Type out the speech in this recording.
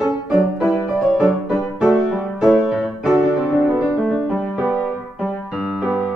(no speech)